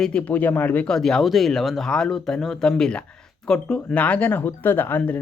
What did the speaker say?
ರೀತಿ ಪೂಜೆ ಮಾಡಬೇಕು ಅದು ಯಾವುದೂ ಇಲ್ಲ. ಒಂದು ಹಾಲು ತನು ತಂಬಿಲ್ಲ ಕೊಟ್ಟು ನಾಗನ ಹುತ್ತದ ಅಂದರೆ.